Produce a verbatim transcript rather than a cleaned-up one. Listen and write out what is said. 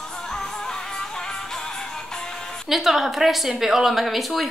Nyt on vähän freshimpi olo, mä kävin.